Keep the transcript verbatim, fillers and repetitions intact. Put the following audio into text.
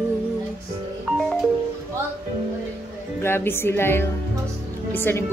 Grabe si Lyle. Isa ni.